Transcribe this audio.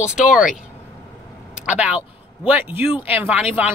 Story about what you and Vonnie Von